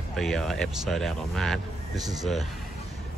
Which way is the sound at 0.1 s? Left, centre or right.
Centre.